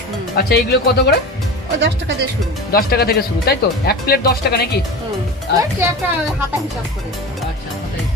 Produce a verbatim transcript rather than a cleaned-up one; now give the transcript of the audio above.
আচ্ছা, এইগুলো কত করে? ওই দশ টাকা দিয়ে শুরু। দশ টাকা থেকে শুরু, তাই তো? এক প্লেট দশ টাকা নাকি? হুম, ওই একটা হাতা হিসাব করে। আচ্ছা।